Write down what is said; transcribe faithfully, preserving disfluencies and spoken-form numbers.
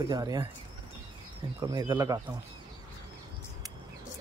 जा रहे हैं, इनको मैं इधर लगाता हूँ।